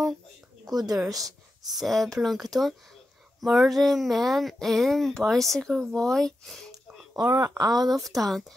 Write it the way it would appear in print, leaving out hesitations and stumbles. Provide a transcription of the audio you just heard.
Goodles, said Plankton. Merman and Bicycle Boy are out of town.